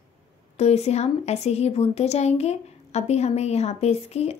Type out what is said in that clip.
तो इसे हम ऐसे ही भूनते जाएंगे। अभी हमें यहाँ पे इसकी